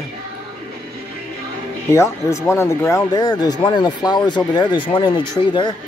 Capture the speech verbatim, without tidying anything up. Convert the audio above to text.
Yeah, there's one on the ground there. There's one in the flowers over there. There's one in the tree there.